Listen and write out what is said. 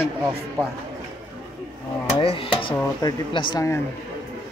Off pa. Okay, so 30 plus lang yan.